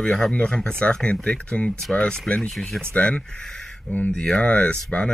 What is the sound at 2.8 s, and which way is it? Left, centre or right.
Speech, centre.